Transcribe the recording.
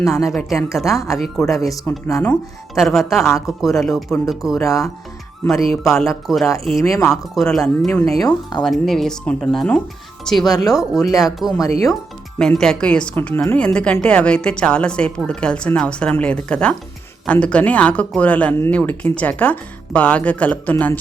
నానబెట్టాను కదా, అవి కూడా వేసుకుంటున్నాను. తర్వాత ఆకుకూరలు, పుండుకూర మరియు పాలకూర, ఏమేమి ఆకుకూరలు అన్నీ ఉన్నాయో అవన్నీ వేసుకుంటున్నాను. చివర్లో ఉల్లాకు మరియు మెంతాకు వేసుకుంటున్నాను. ఎందుకంటే అవైతే చాలాసేపు ఉడకాల్సిన అవసరం లేదు కదా, అందుకని ఆకుకూరలు అన్నీ ఉడికించాక బాగా కలుపుతున్నాను.